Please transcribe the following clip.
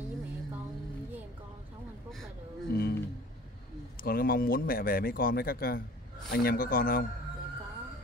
Với mẹ con với em con sống hạnh phúc là được. Ừ. Con có mong muốn mẹ về với con với các anh em có con không? Dạ có.